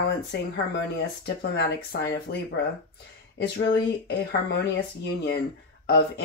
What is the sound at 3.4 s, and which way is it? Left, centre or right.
Speech, left.